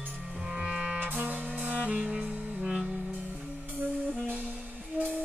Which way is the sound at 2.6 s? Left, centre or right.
Centre.